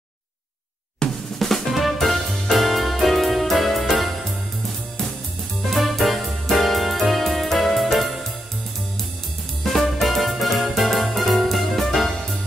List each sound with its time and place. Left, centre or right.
1.0 s drum: centre
1.4 s music: centre
5.6 s music: centre
9.6 s music: centre